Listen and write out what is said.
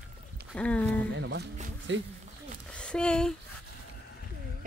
Ah. Menos más. Sí. Sí.